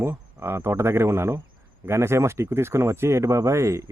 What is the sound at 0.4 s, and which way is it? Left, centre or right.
A man's voice, right.